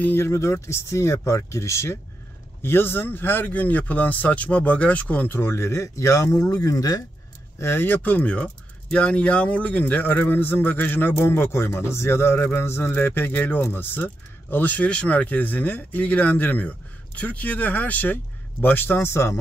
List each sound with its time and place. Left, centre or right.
0.0 s a man's voice: left
0.3 s speech: left
2.6 s speech: left
5.4 s speech: left
7.5 s speech: left
7.8 s a man's voice: left